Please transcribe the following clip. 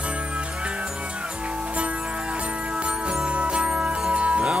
Now.